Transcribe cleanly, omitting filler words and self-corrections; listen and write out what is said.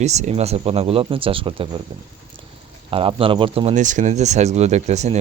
Piece এই মাছের পোনাগুলো আপনি চাষ করতে পারবেন। আর আপনারা বর্তমানে স্ক্রিনে যে সাইজগুলো দেখতেছেন,